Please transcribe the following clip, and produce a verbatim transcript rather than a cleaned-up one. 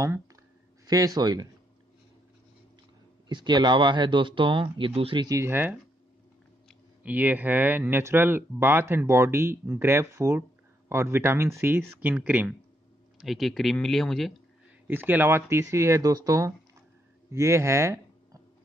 Face oil. इसके अलावा है दोस्तों, ये दूसरी चीज़ है, ये है natural bath and body grapefruit और vitamin C skin cream. एक एक क्रीम मिली है मुझे। इसके अलावा तीसरी है दोस्तों, ये है।